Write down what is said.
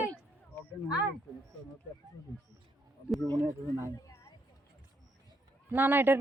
না না, এটা।